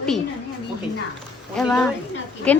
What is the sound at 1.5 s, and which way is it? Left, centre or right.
Speech, centre.